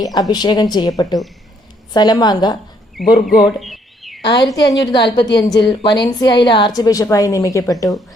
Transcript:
അഭിഷേകം ചെയ്യപ്പെട്ടു. സലമാങ്ക, ബുർഗോഡ്. 1545 വലൻസിയയിലെ ആർച്ച് ബിഷപ്പായി നിയമിക്കപ്പെട്ടു.